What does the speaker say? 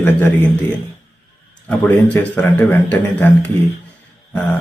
ఇలా జరిగింది అని. అప్పుడు ఏం చేస్తారంటే వెంటనే దానికి